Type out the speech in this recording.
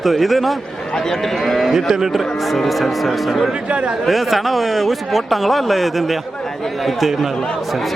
இதுனா 8 லிட்டரு. சரி சரி சரி சரி. ஏ சனை ஊசி போட்டாங்களா இல்லை எதுவும் இல்லையா? இது என்ன இல்லை. சரி.